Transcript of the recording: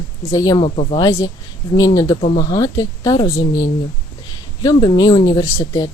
Взаємоповазі, вмінню допомагати та розумінню. Любий мій університет.